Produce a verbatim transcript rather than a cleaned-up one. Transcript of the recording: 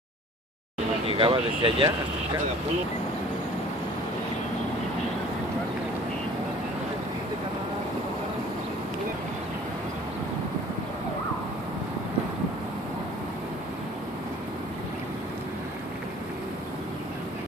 Llegaba desde allá hasta acá.